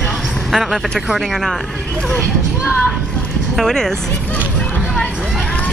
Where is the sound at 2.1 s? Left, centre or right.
Left.